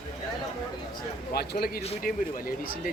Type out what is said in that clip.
വാച്ചുകളൊക്കെ 250 രൂപ. ലേഡീസിന്റെ.